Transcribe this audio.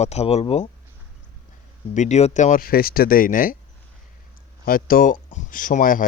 কথা বলবো। ভিডিওতে আমার ফেসটা দেই নাই, হয়তো সময় হয়।